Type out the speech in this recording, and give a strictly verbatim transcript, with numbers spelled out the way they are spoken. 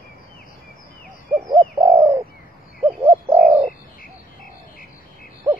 (no speech)